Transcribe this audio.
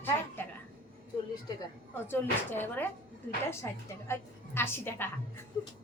60 টাকা। 40 টাকা। ও 40 টাকা করে দুইটা, 60 টাকা, 80 টাকা।